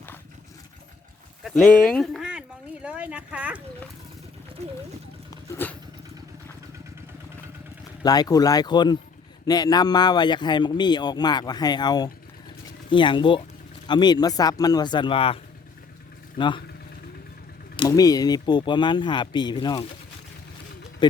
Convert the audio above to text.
ลิง ขึ้นฮ้านหม่องนี้เลยนะคะ หลายคู่หลายคนแนะนำมาว่าอยากให้หมากมี่ออกหมาก ว่าให้เอาอิหยังบุ เอามีดมาสับมันว่าซั่นว่าเนาะ หมากมี่นี่ปลูกประมาณ 5 ปีพี่น้อง เป